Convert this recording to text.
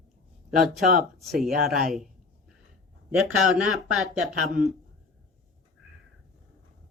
เราชอบสีอะไร เดี๋ยวคราวหน้าป้าจะทำ